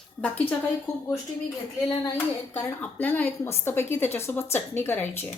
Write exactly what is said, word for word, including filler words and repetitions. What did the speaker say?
बाकीच्या काही खूप गोष्टी मी घेतलेल्या नाही आहेत, कारण आपल्याला एक मस्तपैकी त्याच्यासोबत चटणी करायची आहे.